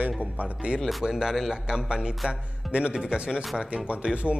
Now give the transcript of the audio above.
Pueden compartir, le pueden dar en la campanita de notificaciones para que en cuanto yo suba un